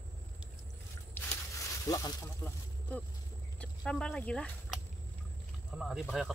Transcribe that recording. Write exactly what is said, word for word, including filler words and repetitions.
Pula kan sama pula. Tambah lagi lah. Sama hari bahaya.